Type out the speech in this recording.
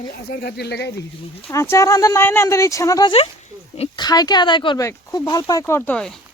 আচার খাতির লাগাই দেখিছি। আচার হান্দার নাই না, আন্দার এই ছানাটা যে খাইকে আদায় করবে, খুব ভাল পায় করতে হয়।